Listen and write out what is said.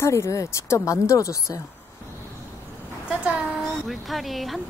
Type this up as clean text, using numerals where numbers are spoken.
울타리를 직접 만들어줬어요. 짜잔! 울타리 한